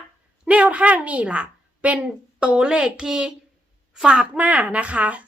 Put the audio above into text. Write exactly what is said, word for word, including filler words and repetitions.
แนวทางนี้ล่ะ เป็นตัวเลขที่ ฝากมานะคะ